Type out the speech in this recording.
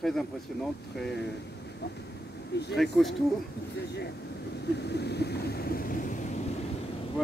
Très impressionnante, très, très costaud.